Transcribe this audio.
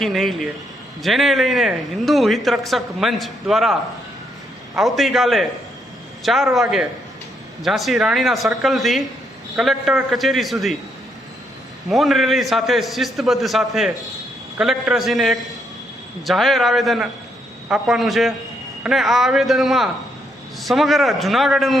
નહીં લે. જેને લઈને હિન્દુ હિતરક્ષક મંચ દ્વારા આવતીકાલે 4 વાગે ઝાંસી રાણીના સર્કલથી કલેક્ટર કચેરી સુધી મૌન રેલી સાથે, શિસ્તબદ્ધ સાથે કલેક્ટરશ્રીને એક જાહેર આવેદન આપવાનું છે અને આ આવેદનમાં સમગ્ર જુનાગઢનું.